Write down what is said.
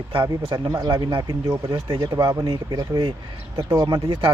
Suddhā vippasannamanāvilā. Bhiyyo pañcasate ñatvā, vane kāpilavatthave, tato āmantayi satthā.